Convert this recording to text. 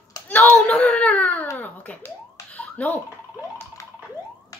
No, no, no, no, no, no, no, no. Okay. No.